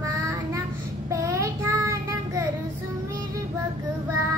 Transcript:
बैठा नगर सुमिर भगवान।